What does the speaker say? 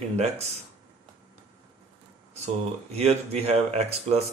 index. So here we have x plus